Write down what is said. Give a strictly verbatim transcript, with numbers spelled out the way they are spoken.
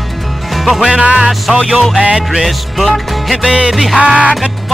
But when I saw your address book, and baby, I got.